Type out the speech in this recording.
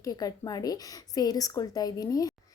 Cut ಮಾಡಿ ಸೇರಿಸ್ಕೊಳ್ತಾ ಇದ್ದೀನಿ.